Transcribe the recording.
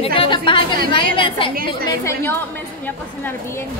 Es que lo que pasa es que el Iván me enseñó a cocinar bien.